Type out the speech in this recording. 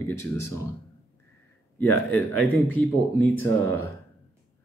Get you the song. Yeah, I think people need to.